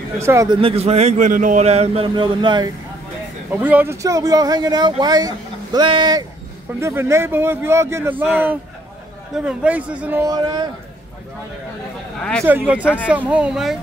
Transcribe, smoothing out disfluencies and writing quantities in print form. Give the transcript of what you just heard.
Shout out to niggas from England and all that. I met them the other night. But we all just chilling. We all hanging out, white, black, from different neighborhoods. We all getting along, different races and all that. You said you going to take something home, right?